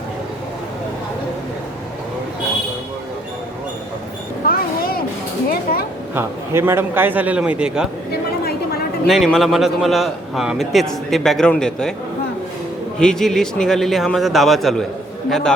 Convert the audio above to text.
हा, हे हे काय? हां, हे मॅडम काय झालेलं माहिती आहे का? ते मला माहिती, मला वाटतं. नाही, मला तुम्हाला, हां, मी तेच ते बॅकग्राऊंड देतो आहे. ही जी लिस्ट निघालेली, हा माझा दावा चालू आहे. ह्या.